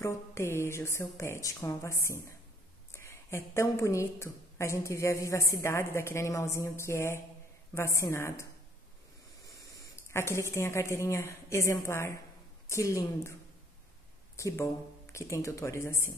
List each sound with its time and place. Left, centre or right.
0.0 s a woman's voice: left
10.0 s a woman's voice: left
14.3 s a woman's voice: left